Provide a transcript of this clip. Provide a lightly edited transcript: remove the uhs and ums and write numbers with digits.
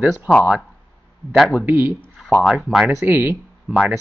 This part, that would be 5 minus a minus